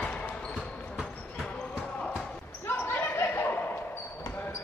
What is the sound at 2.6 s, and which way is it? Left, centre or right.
Basketball bounce, left.